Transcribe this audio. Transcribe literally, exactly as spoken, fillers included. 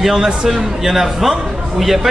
Il y en a seul, il y en a vingt où il n'y a pas.